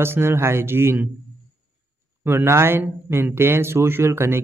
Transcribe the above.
Personal hygiene. Number 9, maintain social connection.